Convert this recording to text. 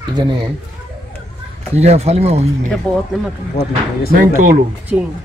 Ida-ne'e. Ida fali mak ohin ne'e. Ida boot ne'e mak. Boot ne'e. Na'in-tolu. Sin.